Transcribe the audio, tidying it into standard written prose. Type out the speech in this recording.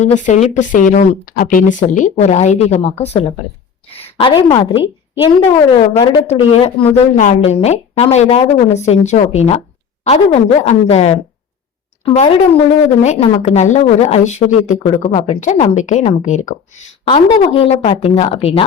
செழிப்பு சேரும் அப்படின்னு சொல்லி ஒரு ஐதீகமாக சொல்லப்படுது. அதே மாதிரி எந்த ஒரு வருடத்துடைய முதல் நாள்லயுமே நம்ம ஏதாவது ஒண்ணு செஞ்சோம் அப்படின்னா அது வந்து அந்த வருடம் முழுவதுமே நமக்கு நல்ல ஒரு ஐஸ்வர்யத்தை கொடுக்கும் அப்படின்ற நம்பிக்கை நமக்கு இருக்கும். அந்த வகையில பாத்தீங்க அப்படின்னா.